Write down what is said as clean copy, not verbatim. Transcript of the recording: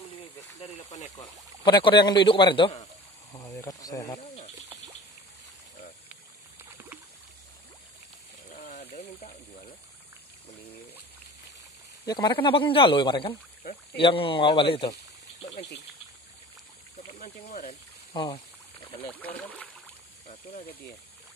Dari 8 ekor. 8 ekor yang induk-induk kemarin tuh? Oh, ya kan sehat. Nah, ada yang minta jual lah. Beli. Ya kemarin kan abang jalo kemarin kan? Hah? Yang mau balik itu. Buat mancing. Dapat mancing kemarin. Oh. 8 ekor kan. Nah, itulah jadi ya.